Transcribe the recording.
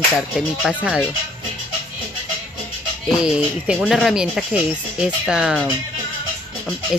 Contarte mi pasado. Y tengo una herramienta que es esta.